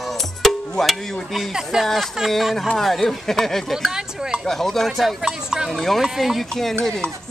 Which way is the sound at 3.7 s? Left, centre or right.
Centre.